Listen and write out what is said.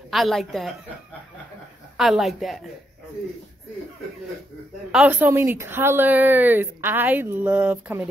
I like that. I like that. Oh, so many colors. I love coming.